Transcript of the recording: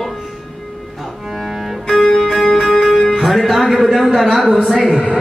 हाणे तव्हांखे ॿुधायूं था राग हुसैनी।